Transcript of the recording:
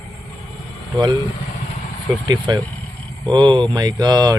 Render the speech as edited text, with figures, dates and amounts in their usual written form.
12:55. Oh my God.